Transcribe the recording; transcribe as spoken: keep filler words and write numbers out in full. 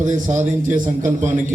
సాధించే సంకల్పానికి.